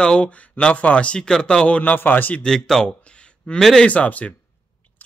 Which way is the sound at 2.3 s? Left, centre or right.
Centre.